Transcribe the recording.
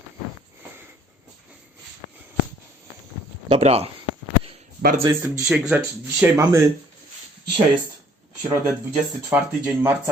Dobra. Bardzo jestem dzisiaj grzeczny. Dzisiaj jest środę, 24 dzień marca.